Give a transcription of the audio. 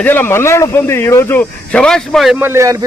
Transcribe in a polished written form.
ప్రజల మన్ననలు పొంది ఈరోజు శభాష్ మా ఎమ్మెల్యే.